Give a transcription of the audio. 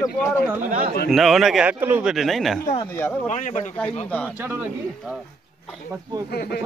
نه هن کي هڪلون به ڏنائين نه.